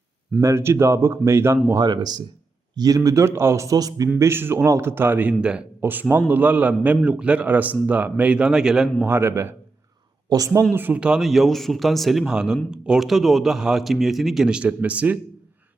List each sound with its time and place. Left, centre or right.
0.4 s a man's voice: right
1.7 s speech: right
2.7 s a man's voice: right
3.2 s a man's voice: right
4.2 s a man's voice: right
5.4 s a man's voice: centre
5.8 s a man's voice: right; by 8.9 s centre
9.0 s a man's voice: right
10.2 s a man's voice: right
10.7 s a man's voice: right
11.0 s speech: centre